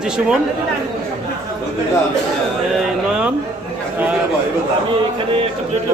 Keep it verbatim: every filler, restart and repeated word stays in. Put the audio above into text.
সুমন, এই নয়ন, আমি এখানে একটা প্লেট।